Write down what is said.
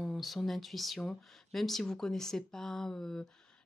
Son intuition, même si vous ne connaissez pas.